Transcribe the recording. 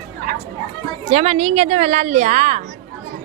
ஏம்மா, நீங்கள் எதுவும் விளாட்லையா?